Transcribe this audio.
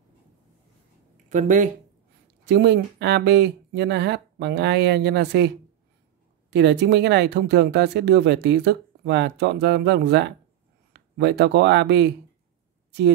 Phần B, chứng minh AB nhân AH bằng AE nhân AC. Thì để chứng minh cái này, thông thường ta sẽ đưa về tỷ thức và chọn ra tam giác đồng dạng. Vậy ta có AB chia.